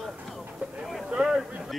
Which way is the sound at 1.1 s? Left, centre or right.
Centre.